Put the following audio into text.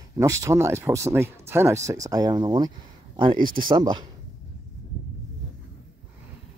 In Australia time, that is approximately 10:06 AM in the morning, and it is December.